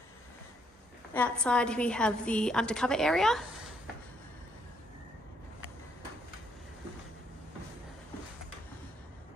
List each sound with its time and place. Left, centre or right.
1.1 s a woman's voice: centre